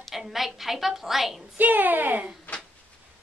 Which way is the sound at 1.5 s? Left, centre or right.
Right.